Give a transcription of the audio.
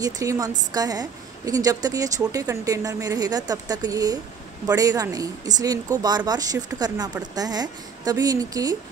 ये 3 मंथ्स का है, लेकिन जब तक ये छोटे कंटेनर में रहेगा तब तक ये बढ़ेगा नहीं, इसलिए इनको बार बार शिफ्ट करना पड़ता है, तभी इनकी।